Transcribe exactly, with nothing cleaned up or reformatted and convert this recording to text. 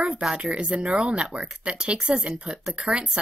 Of Badger is a neural network that takes as input the current.